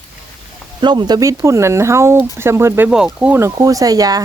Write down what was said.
ล้มตะบิดพุ่นนั่นเฮาซำเพิ่นไปบอกครูน่ะครูใส่ยา